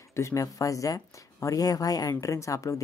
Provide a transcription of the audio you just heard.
तो इसमें फंस जाए। और यह है भाई एंट्रेंस, आप लोग।